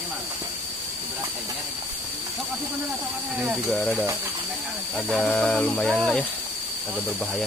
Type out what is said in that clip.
Ini juga rada agak lumayan lah ya, agak berbahaya.